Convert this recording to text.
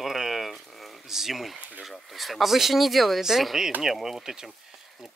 Которые с зимы лежат. То есть они А вы еще не делали, да? Сырые. Не, мы вот этим не